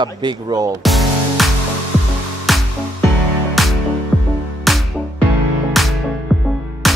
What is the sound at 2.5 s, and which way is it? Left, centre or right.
Music, centre.